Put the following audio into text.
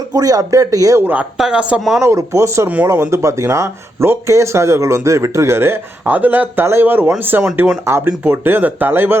இதற்குரிய அப்டேட்டையே ஒரு அட்டகாசமான ஒரு போஸ்டர் மூலம் வந்து பார்த்தீங்கன்னா லோகேஷ் அவர்கள் வந்து விட்டுருக்காரு. அதில் தலைவர் 171 அப்படின்னு போட்டு அந்த தலைவர்.